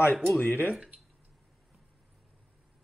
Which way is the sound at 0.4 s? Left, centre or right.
Left.